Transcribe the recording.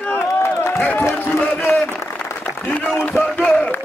FETÖ'cülerin dili uzadı.